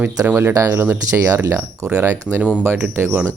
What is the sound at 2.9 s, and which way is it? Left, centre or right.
Speech, right.